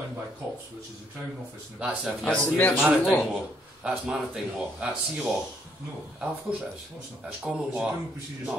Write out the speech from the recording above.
By COPS, which is the Crown Office. That's That's the merchant law. maritime law. That's maritime law. That's sea law. No. Ah, of course it is. No, it's not. That's common law. It's the criminal procedure. No.